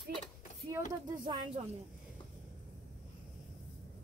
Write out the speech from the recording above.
Feel the designs on it.